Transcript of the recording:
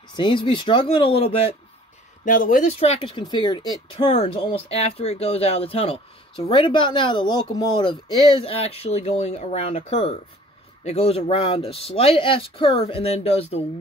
Seems to be struggling a little bit. Now, the way this track is configured, it turns almost after it goes out of the tunnel. So right about now, the locomotive is actually going around a curve. It goes around a slight S curve and then does the